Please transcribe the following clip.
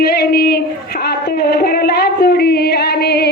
हातो भरला चुडियाने.